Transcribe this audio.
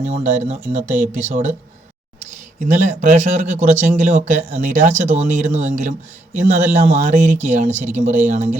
പറഞ്ഞുകൊണ്ടായിരുന്നു ഇന്നത്തെ എപ്പിസോഡ്. ഇന്നലെ പ്രേക്ഷകർക്ക് കുറച്ചെങ്കിലുമൊക്കെ നിരാശ തോന്നിയിരുന്നുവെങ്കിലും ഇന്നതെല്ലാം മാറിയിരിക്കുകയാണ് ശരിക്കും പറയുകയാണെങ്കിൽ.